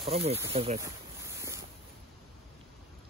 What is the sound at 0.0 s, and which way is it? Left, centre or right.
Speech, right.